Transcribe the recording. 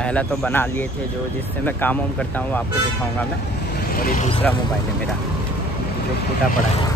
पहला तो बना लिए थे जो जिससे मैं काम वाम करता हूँ आपको दिखाऊंगा मैं, और ये दूसरा मोबाइल है मेरा जो फूटा पड़ा है।